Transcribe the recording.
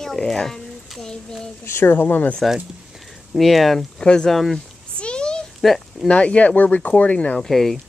Yeah. David. Sure, hold on a sec. Yeah, because, See? Not yet. We're recording now, Katie.